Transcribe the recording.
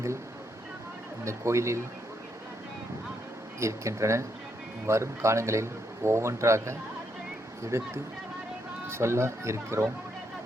இந்த கோயிலில் இருக்கின்றன. வரும் காலங்களில் ஒவ்வொன்றாக எடுத்து சொல்ல இருக்கிறோம்.